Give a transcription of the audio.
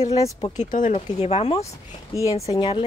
Decirles poquito de lo que llevamos y enseñarles.